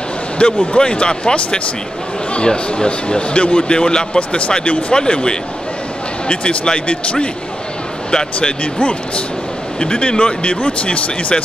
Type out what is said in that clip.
They will go into apostasy. Yes. They will apostatize. They will fall away. It is like the tree that the root. You didn't know the root is.